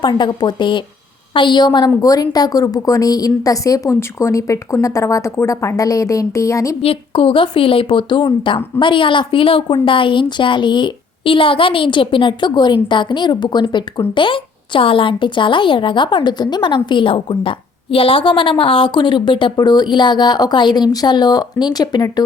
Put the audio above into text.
పండకపోతే అయ్యో మనం గోరింటాకు రుబ్బుకొని ఇంతసేపు ఉంచుకొని పెట్టుకున్న తర్వాత కూడా పండలేదేంటి అని ఎక్కువగా ఫీల్ అయిపోతూ ఉంటాం. మరి అలా ఫీల్ అవ్వకుండా ఏం చేయాలి? ఇలాగా నేను చెప్పినట్లు గోరింటాకుని రుబ్బుకొని పెట్టుకుంటే చాలా అంటే చాలా ఎర్రగా పండుతుంది, మనం ఫీల్ అవ్వకుండా. ఎలాగో మనం ఆకుని రుబ్బేటప్పుడు ఇలాగా ఒక 5 నిమిషాల్లో నేను చెప్పినట్టు.